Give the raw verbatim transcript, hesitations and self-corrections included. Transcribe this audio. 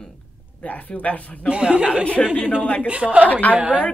Yeah, I feel bad for Noah on that trip, you know, like so I, Oh, yeah. I'm very.